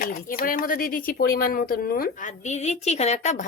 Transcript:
এবারের মধ্যে দিয়ে দিচ্ছি পরিমাণ মতো নুন, আর দিয়ে দিচ্ছি এখানে একটা।